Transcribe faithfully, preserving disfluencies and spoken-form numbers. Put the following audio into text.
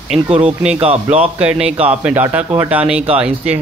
इनको रोकने का, ब्लॉक करने का, अपने डाटा को हटाने का, इनसे।